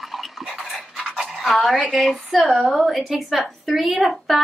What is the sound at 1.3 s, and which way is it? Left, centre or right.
Dog, centre.